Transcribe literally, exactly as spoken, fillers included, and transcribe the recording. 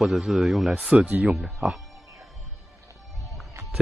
或者是用来射击用的啊。